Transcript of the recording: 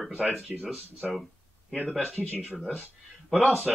Besides Jesus, so he had the best teachings for this. But also,